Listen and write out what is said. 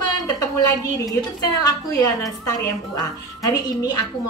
Ketemu lagi di YouTube channel aku ya, Lestari MUA. Hari ini aku mau